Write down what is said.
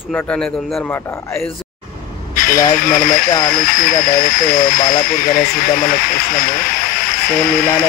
ఉన్నట్టు అనేది ఉందన్నమాట. ఐస్ మనమైతే ఆ నుంచి ఇక డైరెక్ట్ బాలాపూర్ గణేష్ చూద్దామని వచ్చేసినాము. సేమ్ ఇలానే.